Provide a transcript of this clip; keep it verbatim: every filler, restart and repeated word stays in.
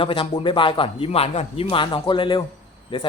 ไปทำบุญบ๊ายบายก่อนยิ้มหวานก่อนยิ้มหวานสองคนเลยเร็วเดี๋ยวใส่